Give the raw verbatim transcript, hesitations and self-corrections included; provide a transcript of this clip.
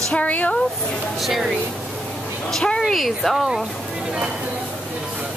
Cheerios? Cherry. Cherries, oh.